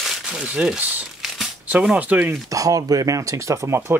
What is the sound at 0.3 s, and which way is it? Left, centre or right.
Speech, centre.